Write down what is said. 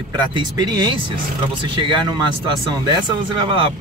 Para ter experiências, para você chegar numa situação dessa, você vai falar,